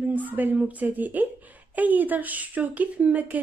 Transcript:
بالنسبة للمبتدئين، اي درس شفتوه كيف ما كان.